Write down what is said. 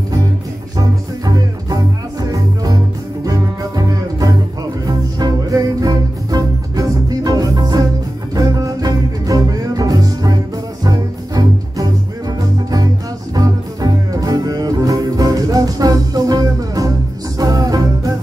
Some say men, but I say no. The women got the men like a puppet show. It ain't me, it's the people that say men are leading the women astray. But I say those women of today are smarter than men in every way. That's right, the women are smarter.